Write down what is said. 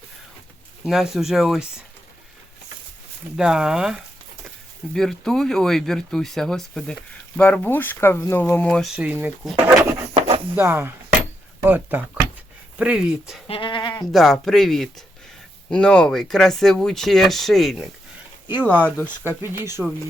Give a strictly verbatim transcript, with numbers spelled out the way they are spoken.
У нас уже ось. Да. Бірту... Ой, Біртуся, господи. Барбушка в новому ошейнику. Да. От так от. Привіт. Да, привіт. Новий красивучий ошейник. І Ладушка підійшов їй.